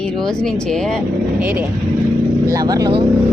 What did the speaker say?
ఈ రోజు నుంచే ఏదే లవర్లు.